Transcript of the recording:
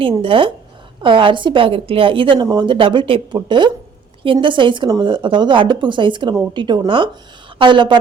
இந்த அரிசி பேக் இருக்கு இல்லையா, இதை நம்ம வந்து டபுள் டேப் போட்டு எந்த சைஸ்க்கு நம்ம, அதாவது அடுப்பு சைஸ்க்கு நம்ம ஒட்டிட்டோம்னா அதில்.